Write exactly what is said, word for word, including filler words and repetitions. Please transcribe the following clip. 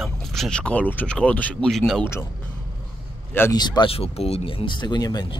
W przedszkolu, w przedszkolu to się guzik nauczą. Jak iść spać po południe, nic z tego nie będzie.